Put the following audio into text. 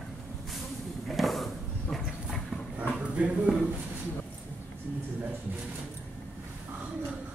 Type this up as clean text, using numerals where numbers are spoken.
Time for bamboo.